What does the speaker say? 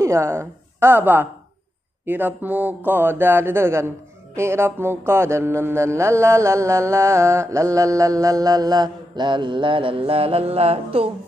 Ya. Apa? I'rab muqaddar itu kan. I'rab muqaddar la la la la la la la la la la la la la la la la la itu.